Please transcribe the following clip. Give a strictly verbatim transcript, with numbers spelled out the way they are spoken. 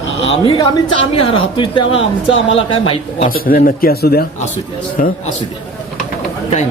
आम्ही आम्हीच आम्ही राहतोय, त्यामुळे आमचं आम्हाला काय माहित वाटत असू द्या, नक्की असू द्या. असू द्या. हं? असू द्या, काही.